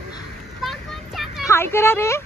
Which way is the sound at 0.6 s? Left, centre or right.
Centre.